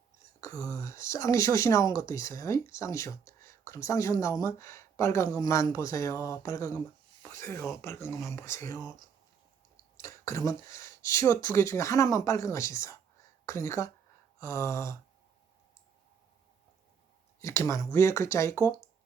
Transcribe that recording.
그 쌍시옷이 나온 것도 있어요. 쌍시옷. 그럼 쌍시옷 나오면 빨간 것만 보세요. 빨간 것만 보세요. 빨간 것만 보세요. 그러면 시옷 두 개 중에 하나만 빨간 것이 있어. 그러니까 이렇게만 위에 글자 있고.